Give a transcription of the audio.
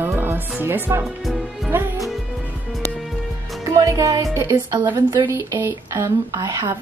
I'll see you guys tomorrow. Bye! Good morning guys, it is 11:30 a.m. I have